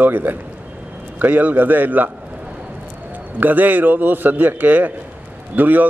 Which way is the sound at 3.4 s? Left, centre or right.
Right.